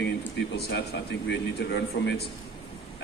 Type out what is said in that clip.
Into people's head. I think we need to learn from it.